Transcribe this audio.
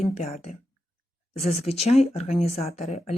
Олімпіади. Зазвичай організатори.